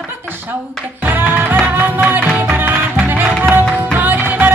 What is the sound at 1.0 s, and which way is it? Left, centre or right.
Music, right.